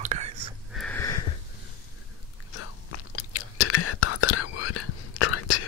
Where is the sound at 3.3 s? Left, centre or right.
Left.